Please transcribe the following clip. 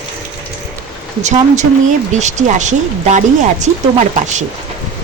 ঝমঝমিয়ে বৃষ্টি আসে, দাঁড়িয়ে আছি তোমার পাশে।